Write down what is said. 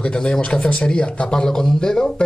Lo que tendríamos que hacer sería taparlo con un dedo.